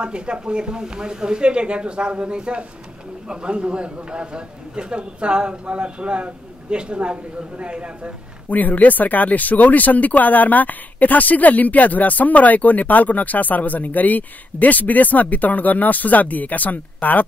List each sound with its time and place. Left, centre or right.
0.0 s a man's voice: right
8.5 s speech: left